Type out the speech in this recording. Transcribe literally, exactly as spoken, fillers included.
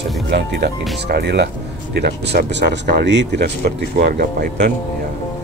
Bisa dibilang tidak ini sekali lah, tidak besar-besar sekali, tidak seperti keluarga python ya.